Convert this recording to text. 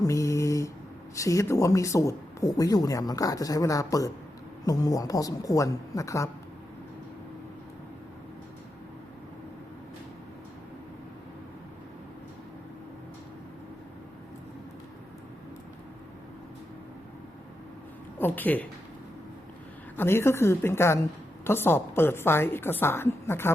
มีชีตหรือว่ามีสูตรผูกไว้อยู่เนี่ย มันก็อาจจะใช้เวลาเปิดหน่วงๆพอสมควรนะครับ โอเค อันนี้ก็คือเป็นการทดสอบเปิดไฟล์เอกสารนะครับ